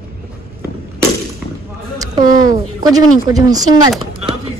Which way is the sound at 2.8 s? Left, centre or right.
Centre.